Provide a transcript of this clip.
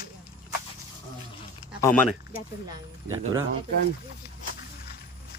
Oh, mana? Jatuh lah. Jatuh dah. Makan.